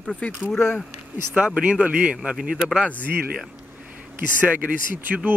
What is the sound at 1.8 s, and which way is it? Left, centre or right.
Speech, centre.